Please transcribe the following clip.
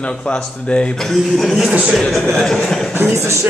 No class today, but He needs to shave. He needs to shave.